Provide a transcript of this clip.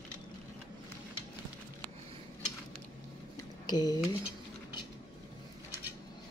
Okay.